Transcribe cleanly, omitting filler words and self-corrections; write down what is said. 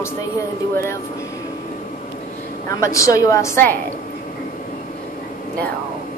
Stay here and do whatever. I'm about to show you outside. Now,